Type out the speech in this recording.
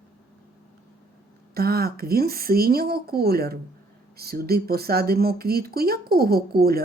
Так, він синього кольору. Сюди посадимо квітку якого кольору?